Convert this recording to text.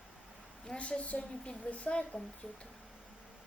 У мене щось сьогодні підвисає комп'ютер.